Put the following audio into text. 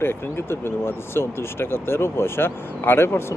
এক রিঙ্গিতের বিনিময়ে দিচ্ছে 29 টাকা 13 পয়সা, 2.5%